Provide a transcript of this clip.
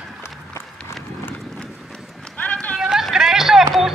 Ielas kreiso pusi.